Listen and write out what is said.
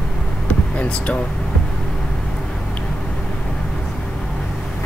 Install.